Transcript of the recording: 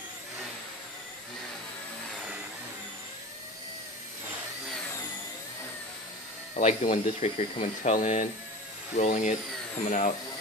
I like doing this right here, coming tail in, rolling it, coming out.